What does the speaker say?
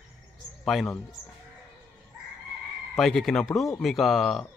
పైన ఉంది. పైకి ఎక్కినప్పుడు మీకు.